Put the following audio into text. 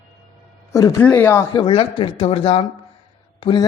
ஒரு பிள்ளையாக வளர்த்தெடுத்தவர்தான் புனித.